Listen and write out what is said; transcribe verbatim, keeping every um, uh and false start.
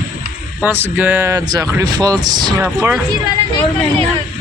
पहुंच गया झाकड़ी फॉल्स यहाँ पर।